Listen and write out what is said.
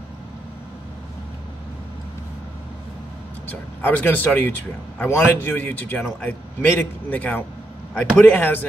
Sorry. I was going to start a YouTube channel. I wanted to do a YouTube channel. I made an account. I put it as